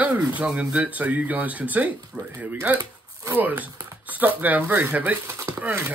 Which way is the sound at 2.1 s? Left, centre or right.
Centre.